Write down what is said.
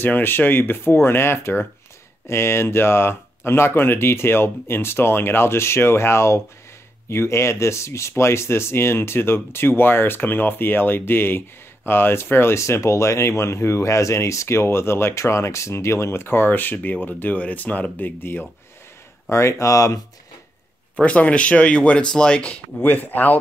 I'm going to show you before and after, and I'm not going to detail installing it. I'll just show how you add this, you splice this into the two wires coming off the LED. It's fairly simple. Anyone who has any skill with electronics and dealing with cars should be able to do it. It's not a big deal. All right. First, I'm going to show you what it's like without